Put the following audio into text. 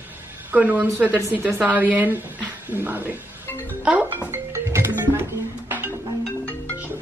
Con un suétercito estaba bien. Mi madre. Oh.